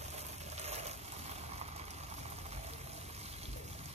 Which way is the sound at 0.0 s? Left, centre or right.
Centre.